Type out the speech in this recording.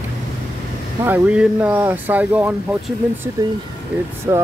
Hi, we in Saigon, Ho Chi Minh City. It's